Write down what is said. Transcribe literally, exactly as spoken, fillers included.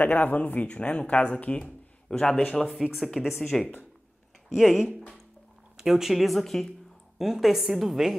Tá gravando o vídeo, né? No caso aqui, eu já deixo ela fixa aqui desse jeito. E aí, eu utilizo aqui um tecido verde.